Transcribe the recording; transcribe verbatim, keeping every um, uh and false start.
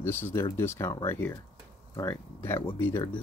This is their discount right here. All right, that would be their discount.